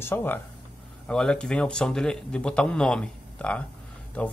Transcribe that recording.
Salvar. Agora aqui vem a opção de botar um nome, tá? Então.